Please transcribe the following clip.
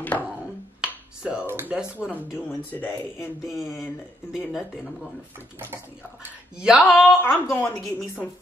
On. So that's what I'm doing today. And then nothing. I'm going to freaking Houston, y'all. Y'all, I'm going to get me some.